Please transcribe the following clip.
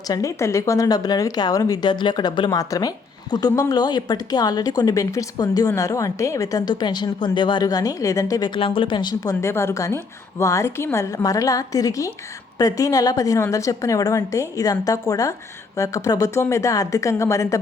అండి. తల్లికి వందనం డబ్బులు అనేవి కేవలం విద్యార్థుల యొక్క డబ్బులు మాత్రమే. కుటుంబంలో ఇప్పటికీ ఆల్రెడీ కొన్ని బెనిఫిట్స్ పొంది ఉన్నారు అంటే వితంతు పెన్షన్ పొందేవారు కానీ, లేదంటే వికలాంగుల పెన్షన్ పొందేవారు కానీ, వారికి మరలా తిరిగి ప్రతి నెల 1500 చొప్పున ఇవ్వడం అంటే ఇదంతా కూడా ఒక ప్రభుత్వం మీద ఆర్థికంగా మరింత.